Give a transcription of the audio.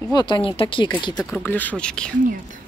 Вот они такие какие-то кругляшочки. Нет.